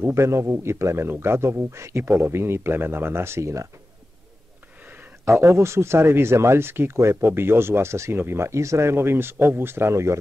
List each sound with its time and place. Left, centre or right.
0.0 s a man's voice: right
5.2 s a man's voice: right